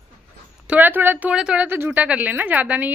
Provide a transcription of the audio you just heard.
थोड़ा थोड़ा थोड़ा थोड़ा तो झूठा कर लेना, ज्यादा नहीं।